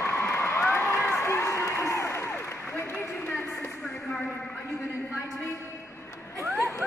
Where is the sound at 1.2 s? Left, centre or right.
Left.